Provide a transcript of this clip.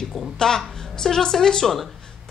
Contar, você já seleciona.